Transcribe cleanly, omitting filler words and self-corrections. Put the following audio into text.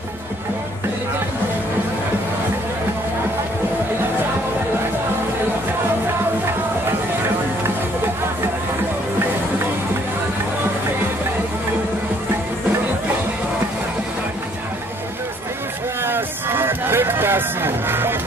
Wegpassen.